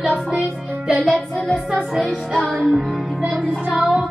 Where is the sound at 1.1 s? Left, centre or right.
Left.